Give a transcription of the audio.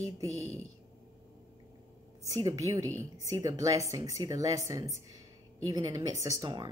The beauty, see the blessings, see the lessons, even in the midst of storms.